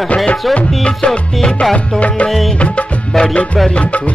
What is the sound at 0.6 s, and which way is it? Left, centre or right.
Music, left.